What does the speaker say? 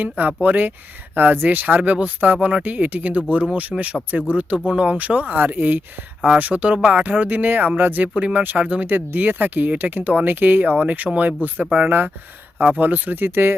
পরে যে সার ব্যবস্থাপনাটি, এটি কিন্তু বোরো মৌসুমের সবচেয়ে গুরুত্বপূর্ণ অংশ। আর এই 17 বা 18 দিনে আমরা যে পরিমাণ সার জমিতে দিয়ে থাকি, এটা কিন্তু অনেকেই অনেক সময় বুঝতে পারে না। ফলশ্রুতিতে।